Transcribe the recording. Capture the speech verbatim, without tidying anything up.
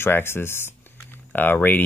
Traxxas uh, radial.